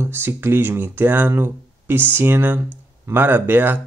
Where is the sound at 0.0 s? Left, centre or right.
Right.